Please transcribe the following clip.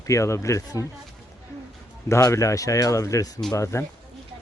Alabilirsin. Daha bile aşağıya alabilirsin bazen.